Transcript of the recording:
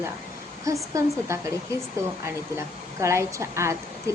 खसकन स्वतःकडे खेचतो आणि तिला कळायच्या आत.